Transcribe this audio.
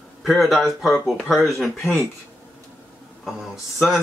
Paradise Purple, Persian Pink,